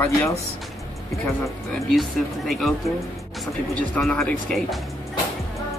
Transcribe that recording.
Else because of the abuse that they go through. Some people just don't know how to escape.